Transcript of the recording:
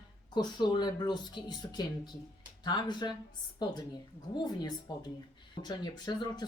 Koszule, bluzki i sukienki. Także spodnie, głównie spodnie. Łączenie przezroczyste.